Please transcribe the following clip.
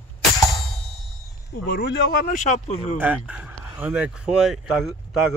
O barulho é lá na chapa, meu amigo. Onde é que foi? Está.